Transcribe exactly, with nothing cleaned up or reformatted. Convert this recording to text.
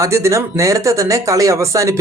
ആദ്യ ദിനം നേരത്തെ തന്നെ കളി അവസാനിപ്പിച്ചു.